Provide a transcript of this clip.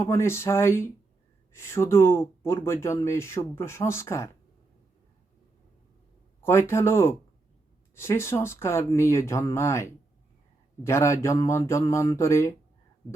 ভবনে ছাই শুধু পূর্বজন্মের শুভ্র সংস্কার। কয়টা লোক সেই সংস্কার নিয়ে জন্মায়, যারা জন্ম জন্মান্তরে।